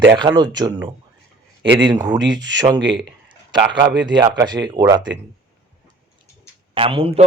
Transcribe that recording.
দেখানোর জন্য এদিন ঘুড়ির সঙ্গে টাকা বেঁধে আকাশে ওড়াতেন। এমনটা।